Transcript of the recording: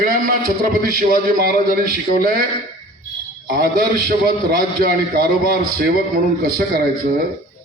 सगळ्यांना छत्रपती शिवाजी महाराजांनी शिकवलंय आदर्शवत राज्य आणि कारभार सेवक म्हणून कसं करायचं.